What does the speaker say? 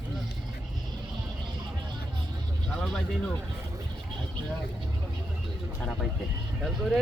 সারা পাইতে।